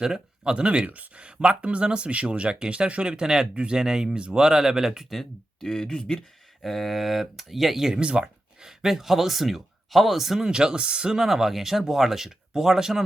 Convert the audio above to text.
Adını veriyoruz. Baktığımızda nasıl bir şey olacak gençler? Şöyle bir tane düzeneğimiz var. Hele böyle düz bir yerimiz var. Ve hava ısınıyor. Hava ısınınca ısınan hava gençler buharlaşır. Buharlaşan